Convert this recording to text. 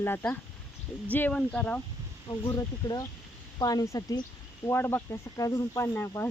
आता जेवण करावं. गुरं तिकडं पाणीसाठी वाट बघते, सकाळ धरून पाणी नाही.